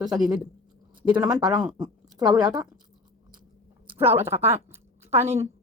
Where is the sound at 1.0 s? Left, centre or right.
Centre.